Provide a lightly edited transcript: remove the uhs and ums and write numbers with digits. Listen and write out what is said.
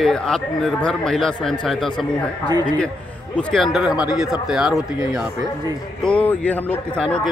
आत्मनिर्भर महिला स्वयं सहायता समूह है, ठीक है, उसके अंदर हमारी ये सब तैयार होती है यहाँ पे। तो ये हम लोग किसानों के।